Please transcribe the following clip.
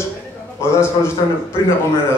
Ο δάσκαλος ήταν πριν από μένα.